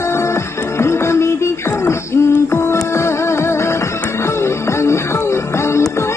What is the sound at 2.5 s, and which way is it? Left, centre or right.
Music, left.